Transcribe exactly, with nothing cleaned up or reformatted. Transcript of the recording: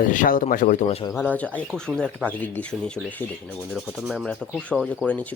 স্বাগতম, আশা করি তোমরা সবাই ভালো আছো। আজ খুব সুন্দর একটা প্রাকৃতিক দৃশ্য নিয়ে চলে এসেছি। দেখে না বন্ধুরা, প্রথমে আমরা একটা খুব সহজে করে নিচ্ছি।